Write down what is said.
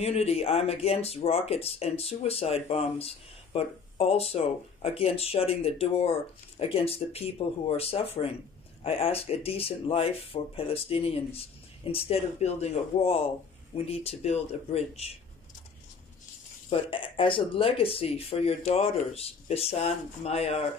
Community, I'm against rockets and suicide bombs, but also against shutting the door against the people who are suffering. I ask a decent life for Palestinians. Instead of building a wall, we need to build a bridge. But as a legacy for your daughters, Bisan, Mayar,